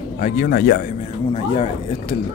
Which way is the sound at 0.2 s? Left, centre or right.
Left.